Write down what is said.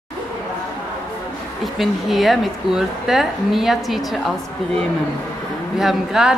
Ich bin hier mit Urte, Nia Teacher aus Bremen. Wir haben gerade